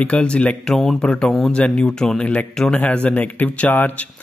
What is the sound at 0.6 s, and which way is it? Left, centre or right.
Speech, centre.